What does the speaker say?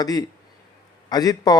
Ajit Pawar.